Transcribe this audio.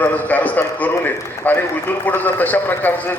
कारस्थान करू नये आणि इथून पुढे जर तशा प्रकारचं.